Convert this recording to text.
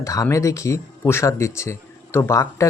ধামে দেখি প্রসাদ দিচ্ছে। তো বাঘটা।